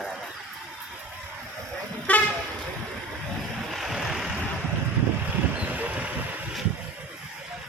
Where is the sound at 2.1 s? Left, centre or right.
Centre.